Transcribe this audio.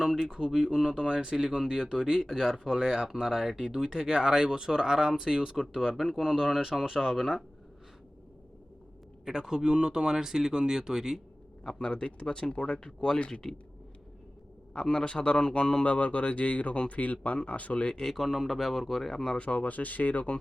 কন্ডমটি খুবই উন্নত মানের সিলিকন দিয়ে তৈরি, যার ফলে আপনারা এটি 2 থেকে 2.5 বছর আরামসে ইউজ করতে পারবেন, কোনো ধরনের সমস্যা হবে না। এটা খুবই উন্নত মানের সিলিকন দিয়ে তৈরি। আপনারা দেখতে পাচ্ছেন প্রোডাক্টের কোয়ালিটিটি। আপনারা সাধারণ কন্ডম ব্যবহার করে যেই রকম ফিল পান, আসলে এই কন্ডমটা ব্যবহার করে আপনারা সহবাসে সেই রকম।